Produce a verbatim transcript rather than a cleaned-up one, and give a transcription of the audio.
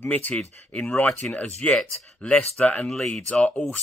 Admitted in writing as yet, Leicester and Leeds are also